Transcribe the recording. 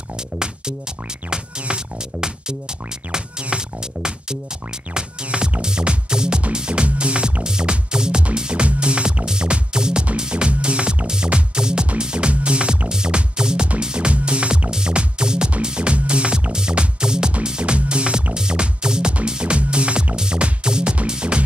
(no speech)